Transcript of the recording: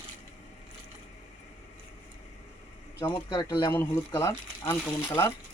চমৎকার একটা লেমন হলুদ colour, uncommon colour.